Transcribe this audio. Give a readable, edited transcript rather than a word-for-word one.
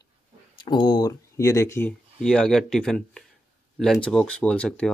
और ये देखिए, ये आ गया tiffin lunch box बोल सकते हो।